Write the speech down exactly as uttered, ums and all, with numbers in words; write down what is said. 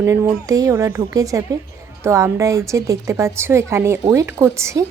মধ্যেই ওরা ঢুকে যাবে। তো আমরা এই যে দেখতে পাচ্ছ এখানে ওয়েট করছি।